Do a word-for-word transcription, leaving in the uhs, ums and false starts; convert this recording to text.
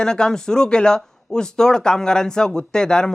त्यानं काम सुरू केलं ऊसतोड कामगारांचा गुत्तेदार.